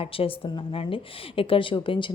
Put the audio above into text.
చేస్తున్నానండి. ఇక్కడ చూపించిన.